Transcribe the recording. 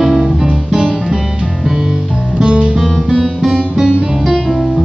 (no speech)